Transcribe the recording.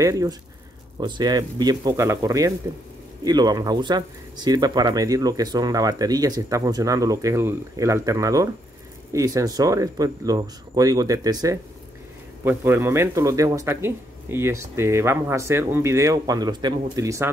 O sea, es bien poca la corriente y lo vamos a usar. Sirve para medir lo que son la batería, si está funcionando lo que es el alternador y sensores, pues los códigos DTC. Pues por el momento los dejo hasta aquí y vamos a hacer un video cuando lo estemos utilizando.